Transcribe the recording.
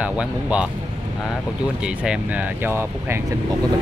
Quán bún bò. Cô chú anh chị xem cho Phúc Khang xin một cái bình.